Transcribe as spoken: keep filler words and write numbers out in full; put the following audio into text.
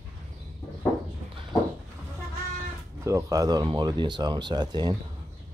أتوقع هذول المولودين صار لهم ساعتين.